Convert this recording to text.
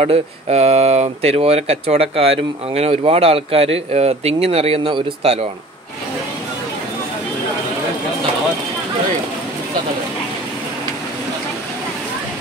തെരുവോര കച്ചവടക്കാരും അങ്ങനെ ഒരുപാട് ആൾക്കാർ തിങ്ങി നിറയുന്ന ഒരു സ്ഥലമാണ്.